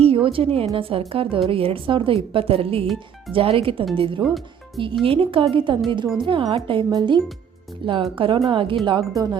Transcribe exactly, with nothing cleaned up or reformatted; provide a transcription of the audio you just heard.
ಈ ಯೋಜನೆಯನ್ನು ಸರ್ಕಾರದವರು ಎರಡು ಸಾವಿರದ ಇಪ್ಪತ್ತರಲ್ಲಿ ಜಾರಿಗೆ ತಂದಿದ್ದರು. ಏನಕ್ಕಾಗಿ ತಂದಿದ್ರು ಅಂದರೆ, ಆ ಟೈಮಲ್ಲಿ ಲಾ ಕರೋನಾ ಆಗಿ ಲಾಕ್ಡೌನ್.